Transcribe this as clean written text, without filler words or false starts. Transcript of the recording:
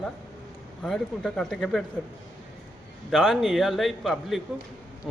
ఆడుకుంటా కట్టక పెడతారు. దాన్ని ఇలా పబ్లిక్.